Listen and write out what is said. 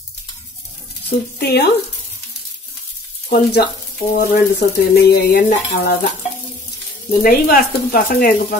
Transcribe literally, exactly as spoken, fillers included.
சுற்றியும் கொஞ்சம் ஒரு ரெண்டு சொட்டு நெய் எண்ணெய், அவ்வளோதான். இந்த நெய் வாசத்துக்கு பசங்க எங்கள்.